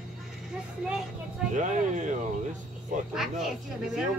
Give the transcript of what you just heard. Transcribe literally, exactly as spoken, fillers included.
The snake, it's right there. Damn, this is fucking nuts. I can't see that, baby. I don't